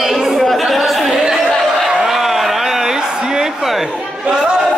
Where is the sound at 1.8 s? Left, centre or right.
Centre.